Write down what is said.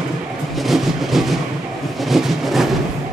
(no speech)